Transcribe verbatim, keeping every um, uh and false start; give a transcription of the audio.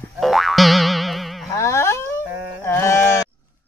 हाँ।